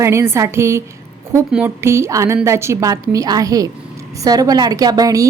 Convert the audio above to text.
बहिणींसाठी खूप मोठी आनंदाची बातमी आहे. सर्व लाडक्या बहिणी.